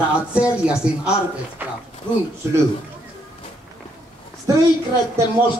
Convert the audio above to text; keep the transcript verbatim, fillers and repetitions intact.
Att sälja sin arbetskraft. Punkt slut. Strejkrätten måste.